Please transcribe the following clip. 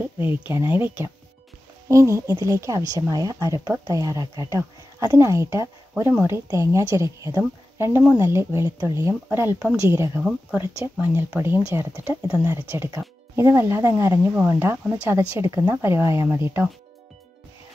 വേവിക്കാനായി വെക്കാം. ഇനി ഇതിലേക്ക് ആവശ്യമായ അരപ്പ് തയ്യാറാക്കാം കേട്ടോ. അതിനായിട്ട് ഒരു മുറി തേങ്ങ ചിരകിയതും 2-3 അല്ലി വെളുത്തുള്ളിയും ഒരല്പം ജീരകവും കുറച്ച് മഞ്ഞൾപ്പൊടിയും ചേർത്തിട്ട് ഇതൊന്ന് അരച്ചെടുക്കാം. ഇത് വല്ലാതെ അങ്ങ് അരഞ്ഞു പോകണ്ട, ഒന്ന് ചതച്ചെടുക്കുന്ന പരുവായാൽ മതി കേട്ടോ.